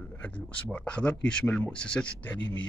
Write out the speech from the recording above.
هذا الأسبوع الأخضر كيشمل المؤسسات التعليمية.